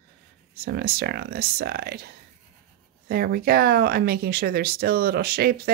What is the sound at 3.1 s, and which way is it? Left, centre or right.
Speech, right.